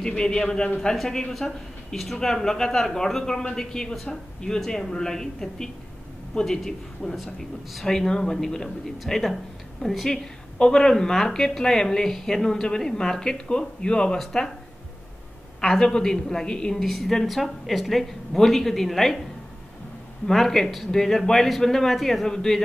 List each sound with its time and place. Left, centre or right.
0.0 s a man's voice: centre
0.9 s a woman's voice: centre
15.8 s speech: centre
16.8 s a woman's voice: centre
20.2 s speech: centre